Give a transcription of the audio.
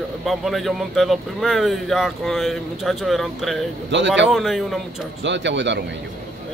Vamos a poner, yo monté dos primero y ya con el muchacho eran tres ellos. Dos varones y una muchacha. ¿Dónde te abordaron ellos?